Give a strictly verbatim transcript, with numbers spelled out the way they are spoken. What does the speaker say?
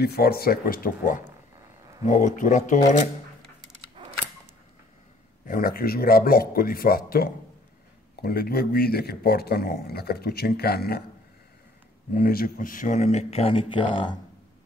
Di forza è questo qua, nuovo otturatore, è una chiusura a blocco di fatto, con le due guide che portano la cartuccia in canna, un'esecuzione meccanica.